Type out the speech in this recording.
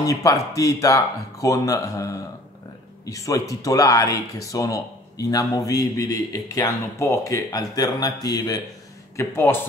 Ogni partita con i suoi titolari che sono inamovibili e che hanno poche alternative, che possono.